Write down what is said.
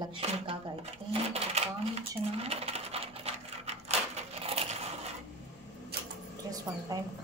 லக்ஷ்மிக்காக I think காமிச்சேன்னா just one time.